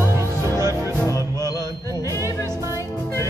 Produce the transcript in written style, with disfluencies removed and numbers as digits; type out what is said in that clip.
Put some records on while I'm The neighbors might.